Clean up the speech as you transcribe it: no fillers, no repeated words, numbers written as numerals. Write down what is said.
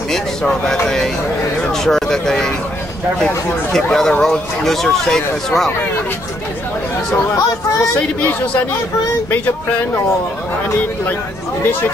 Meet so that they ensure that they keep the other road users safe as well. So for safety issues, any major plan or any like initiative?